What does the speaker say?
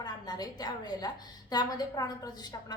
आणणार आहे त्यावेळेला त्यामध्ये प्राणप्रतिष्ठापना.